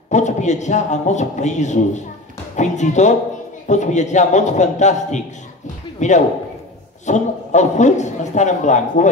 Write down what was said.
Pots viatjar a molts països. Fins i tot pots viatjar a mons fantàstics. Mireu, els fulls estan en blanc. Ho